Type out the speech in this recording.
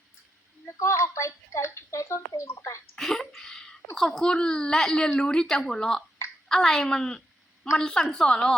แล้วก็ออกไปไกลไกลส้นตีนไป ขอบคุณและเรียนรู้ที่จะหัวเราะ อะไรมันสั่งสอนเราเหรอ?